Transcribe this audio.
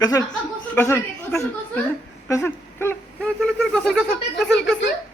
গোসল গোসল গোসল গোসল গোসল, চলো চলো চলো চলো, গোসল গোসল গোসল গোসল।